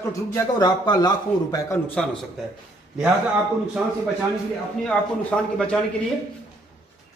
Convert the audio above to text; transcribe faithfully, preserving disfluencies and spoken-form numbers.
रुक जाएगा और आपका लाखों रुपए का नुकसान हो सकता है। लिहाजा आपको नुकसान से बचाने के लिए, अपने आप को नुकसान के बचाने के लिए।